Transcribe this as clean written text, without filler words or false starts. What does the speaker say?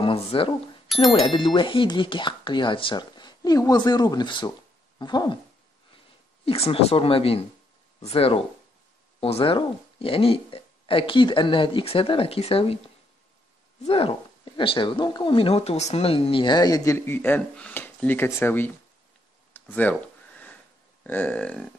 من ال zéro، شنو هو العدد الوحيد اللي كيحقق لي هذا الشرط؟ اللي هو zéro بنفسه، مفهوم؟ x محصور ما بين zéro و zéro، يعني أكيد ان هاد x هذا راه كيساوي zéro، ياك شباب؟ donc ومن هنا توصلنا للنهاية ديال U n اللي كتساوي zéro.